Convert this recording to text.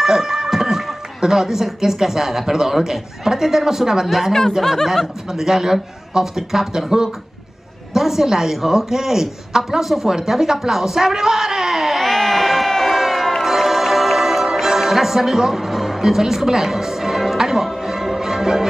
No, dice que es casada, perdón, ok. Para ti tenemos una bandana, we got a bandana from the galleon of the Captain Hook. Dásela, hijo, ok. Aplauso fuerte, a big applause, everybody. Gracias, amigo, y feliz cumpleaños. ¡Ánimo!